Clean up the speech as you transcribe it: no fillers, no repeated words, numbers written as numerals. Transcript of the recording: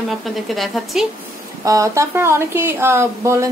আমি আপনাদেরকে দেখাচ্ছি। তারপর অনেকেই বলেন।